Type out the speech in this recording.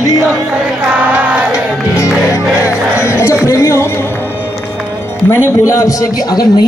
अच्छा प्रेमियों, मैंने बोला आपसे कि अगर नहीं।